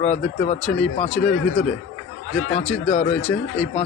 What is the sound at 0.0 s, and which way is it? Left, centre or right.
Speech, left.